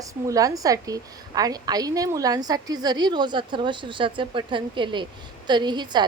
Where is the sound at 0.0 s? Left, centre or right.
Centre.